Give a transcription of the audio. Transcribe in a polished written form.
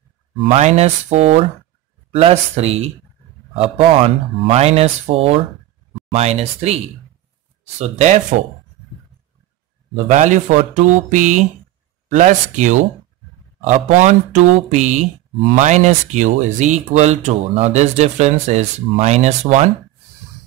minus 4 plus 3 upon minus 4 minus 3. So therefore, the value for 2p plus q upon 2p minus q is equal to, now this difference is minus 1.